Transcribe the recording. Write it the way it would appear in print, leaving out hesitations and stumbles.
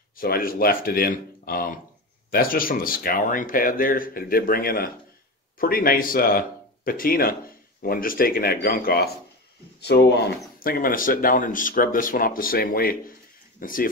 So I just left it in. That's just from the scouring pad there. It did bring in a pretty nice patina when just taking that gunk off. So I think I'm going to sit down and scrub this one up the same way and see if